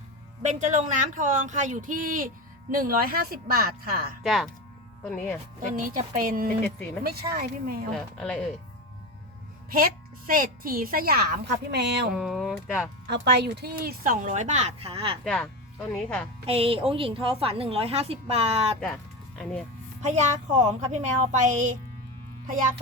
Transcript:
เบญจรงค์น้ำทองค่ะอยู่ที่150 บาทค่ะ จ้าต้นนี้อ่ะ ต้นนี้จะเป็น เพชรเจ็ดสีไหม ไม่ใช่พี่แมว เหรออะไรเอ่ย เพชรเศรษฐีสยามค่ะพี่แมว อ๋อจ้า เอาไปอยู่ที่200 บาทค่ะ จ้าต้นนี้ค่ะ ไอองค์หญิงทอฝัน150 บาท จ้าอันเนี้ย พญาขอมค่ะพี่แมวเอาไปพญา